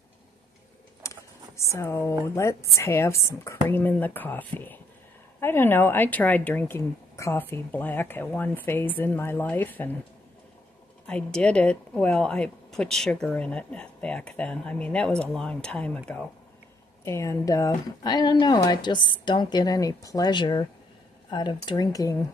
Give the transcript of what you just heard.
So let's have some cream in the coffee. I don't know, I tried drinking coffee black at one phase in my life, and I did it. Well, I put sugar in it back then. I mean, that was a long time ago. And I don't know, I just don't get any pleasure out of drinking.